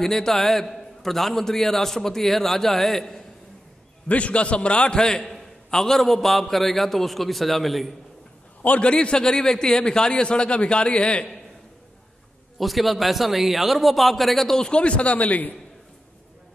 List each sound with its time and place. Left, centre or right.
0.0 s a man's voice: centre
4.1 s a man's voice: left; by 7.9 s centre
8.6 s a man's voice: left
12.5 s a man's voice: centre
14.6 s speech: left